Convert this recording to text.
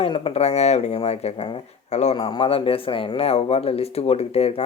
என்ன பண்ணுறாங்க அப்படிங்கிற மாதிரி கேட்காங்க. ஹலோ, நான் அம்மா தான் பேசுகிறேன், என்ன அவ பாட்டில் லிஸ்ட்டு போட்டுக்கிட்டே இருக்கான்.